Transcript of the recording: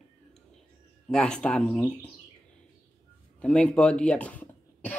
Gastar muito. Também pode ir.